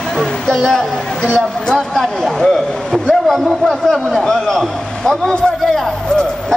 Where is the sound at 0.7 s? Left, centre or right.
Centre.